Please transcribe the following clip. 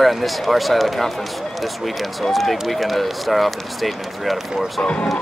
On this our side of the conference this weekend, so it was a big weekend to start off in a statement 3 out of 4. So.